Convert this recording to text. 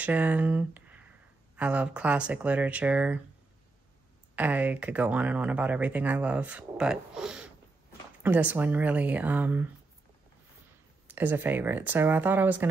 I love classic literature. I could go on and on about everything I love, but this one really is a favorite. So I thought I was going